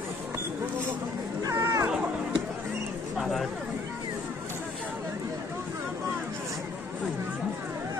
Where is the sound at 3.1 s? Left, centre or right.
Centre.